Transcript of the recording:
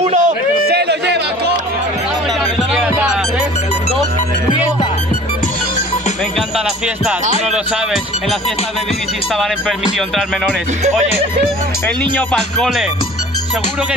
1, se lo lleva con... 3, 2, fiesta. Me encanta la fiesta, tú no lo sabes. En las fiestas de Dini sí estaban permitido entrar menores. Oye, el niño pa'l cole. Seguro que...